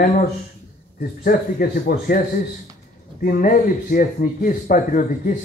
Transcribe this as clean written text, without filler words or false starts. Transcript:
Τις ψεύτικες υποσχέσεις, την έλλειψη εθνικής πατριωτικής.